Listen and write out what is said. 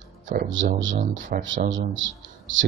5000, 5000.